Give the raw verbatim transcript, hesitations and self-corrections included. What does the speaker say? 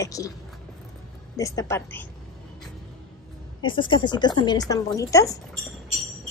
Aquí, de esta parte. Estas cafecitas también están bonitas.